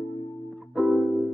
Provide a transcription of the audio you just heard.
(no speech)